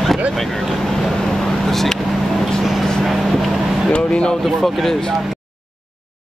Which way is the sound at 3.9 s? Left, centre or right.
Left.